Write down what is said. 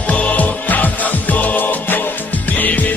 Ko, tatakbo ko.